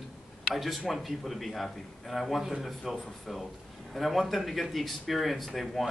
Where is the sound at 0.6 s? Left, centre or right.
Centre.